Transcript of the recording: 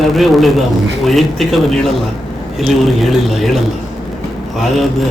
ಒಳ್ಳೇದಾಗಬೇಕು. ವೈಯಕ್ತಿಕ ನಾನು ಹೇಳಲ್ಲ, ಇಲ್ಲಿವರೆಗೆ ಹೇಳಿಲ್ಲ, ಹೇಳಲ್ಲ. ಹಾಗಾದ್ರೆ.